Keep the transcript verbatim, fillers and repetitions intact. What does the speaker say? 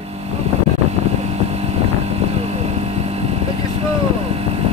Beetje slow.